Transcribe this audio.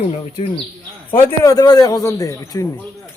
না, বুঝছইন নি? কয়দিন বাদে বাদে একজন দে, বুঝছইন নি?